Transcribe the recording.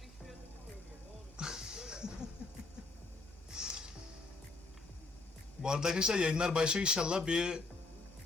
Bu arada arkadaşlar yayınlar başlayacak inşallah bir.